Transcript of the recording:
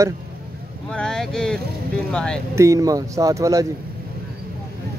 उम्र है कि 3 माह है। 3 माह। साथ वाला जी?